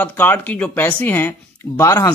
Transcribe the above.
Card की जो पैसे हैं 12।